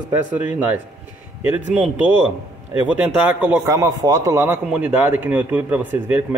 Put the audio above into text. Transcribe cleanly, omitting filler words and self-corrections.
Peças originais. Ele desmontou. Eu vou tentar colocar uma foto lá na comunidade aqui no YouTube para vocês verem como